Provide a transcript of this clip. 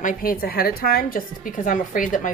My paints ahead of time just because I'm afraid that my